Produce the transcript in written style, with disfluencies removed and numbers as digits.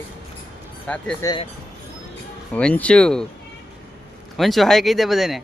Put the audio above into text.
સાથે છે વંશુ. વંશુ, હાય કહી દે બધાને.